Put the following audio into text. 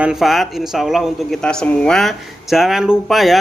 Manfaat insya Allah untuk kita semua. Jangan lupa ya.